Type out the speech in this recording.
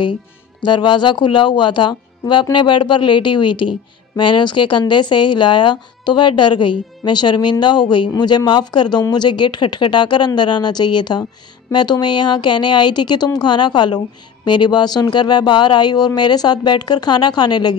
दरवाज़ा खुला हुआ था। वह अपने बेड पर लेटी हुई थी। मैंने उसके कंधे से हिलाया तो वह डर गई। मैं शर्मिंदा हो गई। मुझे माफ़ कर दो, मुझे गेट खटखटाकर अंदर आना चाहिए था। मैं तुम्हें यहाँ कहने आई थी कि तुम खाना खा लो। मेरी बात सुनकर वह बाहर आई और मेरे साथ बैठकर खाना खाने लगी।